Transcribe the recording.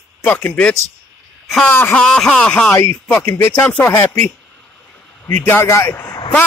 Fucking bitch. Ha ha ha ha, you fucking bitch. I'm so happy. You dog.